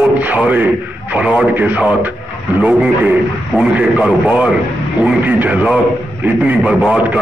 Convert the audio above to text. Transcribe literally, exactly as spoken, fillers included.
सारे फ्रॉड के साथ लोगों के, उनके कारोबार, उनकी जायदाद इतनी बर्बाद कर।